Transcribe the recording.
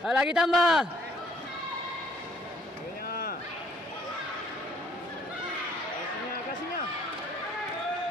Lagi tambah. Kasihnya, kasihnya.